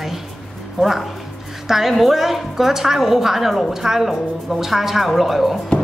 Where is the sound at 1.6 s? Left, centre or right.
Centre.